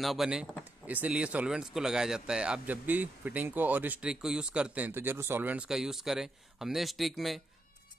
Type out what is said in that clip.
न बने, इसीलिए सॉल्वेंट्स को लगाया जाता है। आप जब भी फिटिंग को और इस ट्रिक को यूज़ करते हैं तो ज़रूर सॉल्वेंट्स का यूज़ करें। हमने इस ट्रिक में